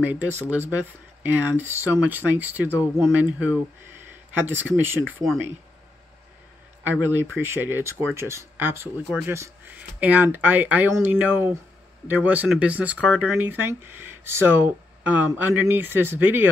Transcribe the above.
Made this, Elizabeth, and so much thanks to the woman who had this commissioned for me. I really appreciate it. It's gorgeous. Absolutely gorgeous. And I only know there wasn't a business card or anything. So underneath this video,